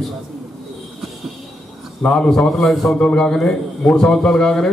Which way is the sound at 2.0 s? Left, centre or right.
Centre.